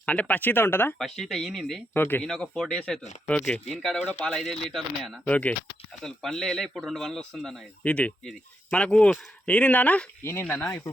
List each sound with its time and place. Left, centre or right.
0.0 s speech: left
0.9 s speech: centre
1.9 s speech: left
2.2 s speech: centre
4.0 s speech: left
4.4 s speech: centre
5.2 s speech: left
6.0 s speech: centre
7.9 s speech: left